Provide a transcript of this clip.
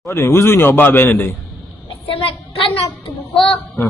Gordon, wo nso wonya ɔbaa bɛyɛ ne dɛn? Sɛ mɛka no ato hɔ.